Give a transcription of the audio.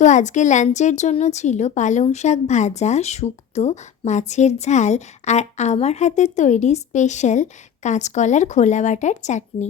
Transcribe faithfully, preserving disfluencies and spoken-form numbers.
তো আজকে লাঞ্চের জন্য ছিল পালং শাক ভাজা, শুক্তো, মাছের ঝাল আর আমার হাতে তৈরি স্পেশাল কাঁচকলার খোলা বাটার চাটনি।